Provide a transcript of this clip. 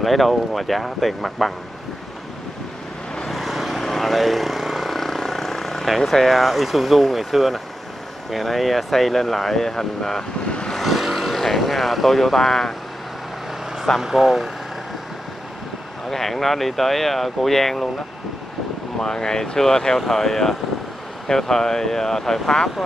Lấy đâu mà trả tiền mặt bằng. Ở đây hãng xe Isuzu ngày xưa nè, ngày nay xây lên lại thành hãng Toyota Samco. Ở cái hãng đó đi tới Cô Giang luôn đó. Mà ngày xưa theo thời Pháp.